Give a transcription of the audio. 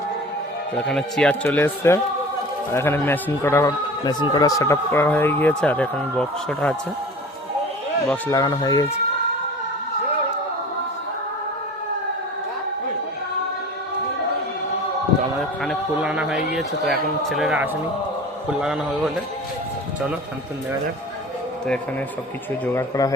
তো এখানে চেয়ার চলে এসছে, আর এখানে মেশিন করা সেট আপ করা হয়ে গিয়েছে। আর এখানে বক্সটা আছে, বক্স লাগানো হয়ে গেছে। তো আমাদের খানে ফুল আনা হয়ে গিয়েছে। তো এখন ছেলেরা আসেনি, ফুল লাগানো হবে বলে। চলো খান দেওয়া যাক। তো এখানে সব কিছু জোগাড় করা হয়ে।